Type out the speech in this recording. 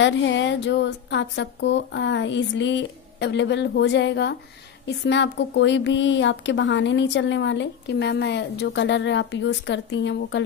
है जो आप सबको ईज़िली अवेलेबल हो जाएगा। इसमें आपको कोई भी आपके बहाने नहीं चलने वाले कि मैम जो कलर आप यूज़ करती हैं वो कलर।